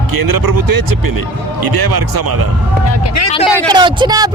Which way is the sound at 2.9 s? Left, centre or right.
Left.